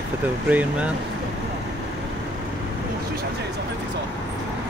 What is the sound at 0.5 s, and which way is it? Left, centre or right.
Speech, centre.